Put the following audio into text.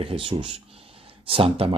Jesús. Santa.